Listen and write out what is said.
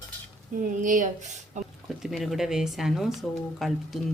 కొత్తిమీర కూడా వేసాను. సో కలుపుతుంది.